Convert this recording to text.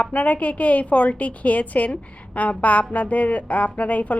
আপনারা কে কে এই ফলটি খেয়েছেন বা আপনারা এই ফল